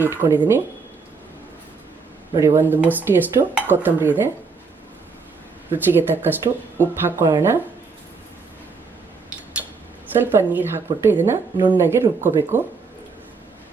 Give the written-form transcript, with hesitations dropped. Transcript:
ಇಟ್ಕೊಂಡಿದ್ದೀನಿ ನೋಡಿ, ಒಂದು ಮುಷ್ಟಿಯಷ್ಟು ಕೊತ್ತಂಬರಿ ಇದೆ. ರುಚಿಗೆ ತಕ್ಕಷ್ಟು ಉಪ್ಪು ಹಾಕ್ಕೊಳ್ಳೋಣ. ಸ್ವಲ್ಪ ನೀರು ಹಾಕ್ಬಿಟ್ಟು ಇದನ್ನು ನುಣ್ಣಗೆ ರುಬ್ಕೋಬೇಕು.